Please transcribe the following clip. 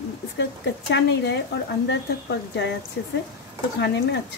इसका कच्चा नहीं रहे और अंदर तक पक जाए अच्छे से, तो खाने में अच्छा।